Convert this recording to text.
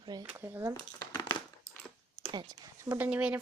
Buraya koyalım. Evet. Burada Nivea'nın.